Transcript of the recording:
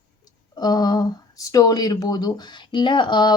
Stole ಇರ್ಬೋದು, ಇಲ್ಲ.